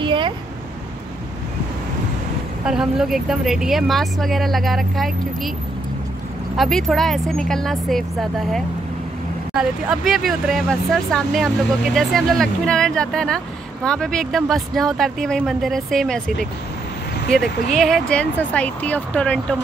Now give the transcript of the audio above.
है और हम लोग एकदम रेडी है। मास्क वगैरह लगा रखा है क्योंकि अभी थोड़ा ऐसे निकलना सेफ ज़्यादा है। देती हूँ। अभी अभी उतरे हैं बस सर सामने हम लोगों के, जैसे हम लोग लक्ष्मी नारायण जाते हैं ना, वहाँ पे भी एकदम बस जहाँ उतारती है वही मंदिर है, सेम ऐसे ही। देखो ये देखो, ये है जैन सोसाइटी ऑफ Toronto.